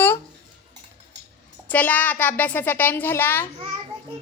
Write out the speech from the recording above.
चला, आता अभ्यासाचा टाइम झाला.